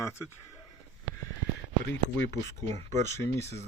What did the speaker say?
Рік випуску, перший місяць.